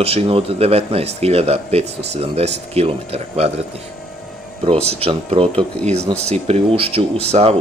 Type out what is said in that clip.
Površinu od 19.570 km kvadratnih. Prosečan protok iznosi pri ušću u Savu.